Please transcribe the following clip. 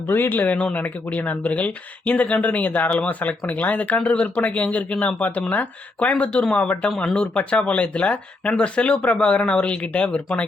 ப்ரீடில் வேணும்னு நினைக்கக்கூடிய நண்பர்கள் இந்த கன்று நீங்கள் தாராளமாக செலக்ட் பண்ணிக்கலாம். இந்த கன்று விற்பனைக்கு எங்கே இருக்குன்னு நாம் பார்த்தோம்னா கோயம்புத்தூர் மாவட்டம் அன்னூர் பச்சாப்பாளையத்தில் நண்பர் செல்வ பிரபாகரன் அவர்கள்கிட்ட விற்பனை.